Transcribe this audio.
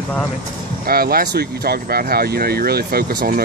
Behind me. Last week you talked about how you really focus on